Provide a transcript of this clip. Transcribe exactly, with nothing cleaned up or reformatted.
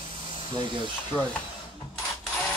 They go straight.